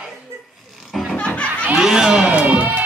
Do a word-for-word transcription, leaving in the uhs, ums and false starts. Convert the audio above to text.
Yo.